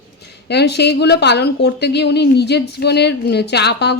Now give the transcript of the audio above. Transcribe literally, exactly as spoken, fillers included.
এবং সেইগুলো পালন করতে গিয়ে উনি নিজের জীবনের চা পাওয়া।